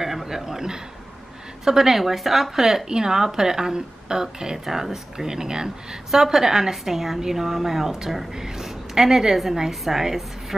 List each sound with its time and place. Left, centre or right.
0.0 s a sound: centre
1.6 s a woman's voice: centre
4.6 s a woman's voice: centre